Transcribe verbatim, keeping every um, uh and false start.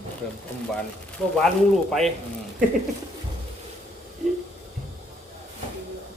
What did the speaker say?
เพิ่มความหวาน บ่หวานหูรูไป อืม